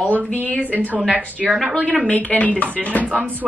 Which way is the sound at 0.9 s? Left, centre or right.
Right.